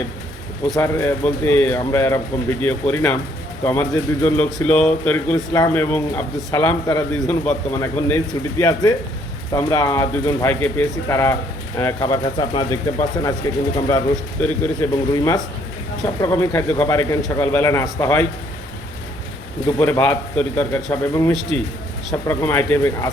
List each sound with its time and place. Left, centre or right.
0.7 s speech: centre
13.7 s speech: centre
19.8 s speech: centre